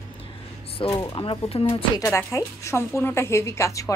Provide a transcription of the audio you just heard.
So আমরা প্রথমে হচ্ছে এটা দেখাই, সম্পূর্ণটা হেভি কাজ করা।